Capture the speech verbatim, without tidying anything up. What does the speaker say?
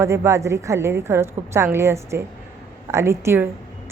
मध्ये बाजरी खाल्लेली खरंच खूप चांगली असते आणि तीळ.